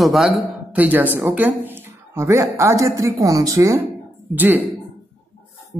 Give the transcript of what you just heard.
ભાગ થઈ જશે. ઓકે, હવે આ જે ત્રિકોણ છે જે